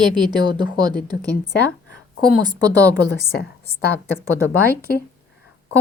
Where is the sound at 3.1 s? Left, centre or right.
Right.